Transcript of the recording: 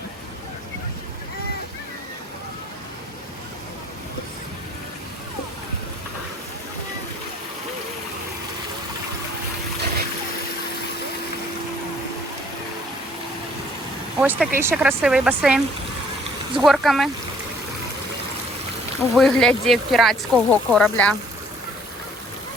Ось такий ще красивий басейн з горками у вигляді піратського корабля.